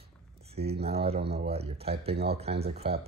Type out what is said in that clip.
See, now I don't know what. You're typing all kinds of crap.